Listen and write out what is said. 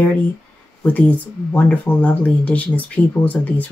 With these wonderful, lovely indigenous peoples of these